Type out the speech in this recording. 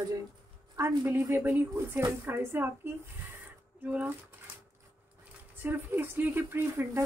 जाए। Unbelievably wholesale price है आपकी, जो ना सिर्फ इसलिए कि प्री प्रिंट है।